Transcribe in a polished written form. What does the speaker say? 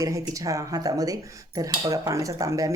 आहे तिच्या हातामध्ये. तर हा बघा पाण्याचा तांब्या.